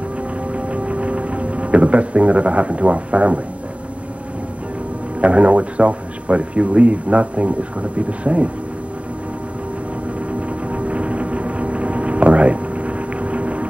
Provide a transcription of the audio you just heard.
You're the best thing that ever happened to our family. And I know it's selfish, but if you leave, nothing is going to be the same. All right.